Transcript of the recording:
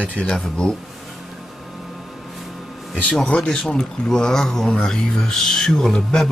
Et lavabo. Et si on redescend le couloir, on arrive sur le.